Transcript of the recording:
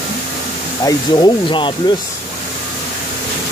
Hey, du rouge en plus.